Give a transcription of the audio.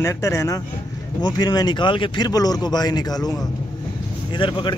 Connector है ना, वो फिर मैं निकाल के फिर ब्लोअर को बाहर निकालूंगा। इधर पकड़।